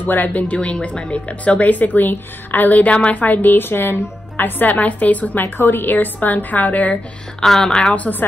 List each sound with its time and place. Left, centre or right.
0.0 s a woman's voice: left
5.4 s a woman's voice: left
7.3 s speech: centre
7.9 s a woman's voice: left